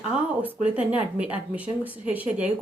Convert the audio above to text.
ആ സ്കൂളിൽ തന്നെ അഡ്മിഷൻ ശരിയാക്കി.